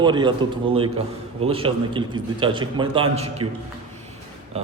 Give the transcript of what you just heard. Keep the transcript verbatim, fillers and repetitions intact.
Територія тут велика, величезна кількість дитячих майданчиків.